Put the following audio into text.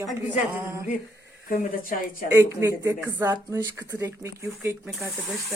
Ha, güzel dedim bir kömürde çay içelim. Ekmek de kızartmış, kıtır ekmek, yufka ekmek arkadaşlar.